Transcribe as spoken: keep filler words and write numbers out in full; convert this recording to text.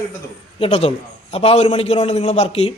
കിട്ടത്തുള്ളൂ. കിട്ടത്തുള്ളൂ. അപ്പോൾ ആ ഒരു മണിക്കൂർ കൊണ്ട് നിങ്ങൾ വർക്ക് ചെയ്യും.